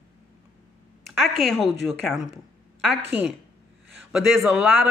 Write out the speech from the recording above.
I can't hold you accountable. I can't. But there's a lot